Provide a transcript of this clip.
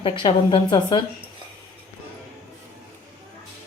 रक्षाबंधनचा सण.